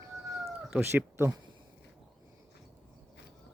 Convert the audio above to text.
Ito ship to.